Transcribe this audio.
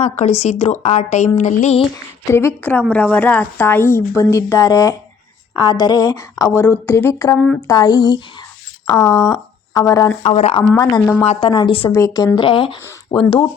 ಕಳಿಸಿದ್ರು. ಆ ಟೈಮ್ನಲ್ಲಿ ತ್ರಿವಿಕ್ರಮ್ರವರ ತಾಯಿ ಬಂದಿದ್ದಾರೆ. ಆದರೆ ಅವರು ತ್ರಿವಿಕ್ರಮ್ ತಾಯಿ ಅವರ ಅಮ್ಮನನ್ನು ಮಾತನಾಡಿಸಬೇಕೆಂದರೆ ಒಂದು.